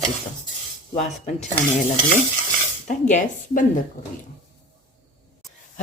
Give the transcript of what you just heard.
येतं. वास पण छान यायला लागले. आता गॅस बंद करूया.